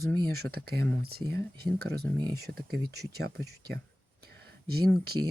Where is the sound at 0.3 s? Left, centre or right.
Right.